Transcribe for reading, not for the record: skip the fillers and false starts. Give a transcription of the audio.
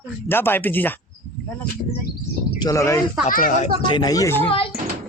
જા પાઇપીથી જા. ચલો ભાઈ, આપણે જઈને આવીએ છીએ.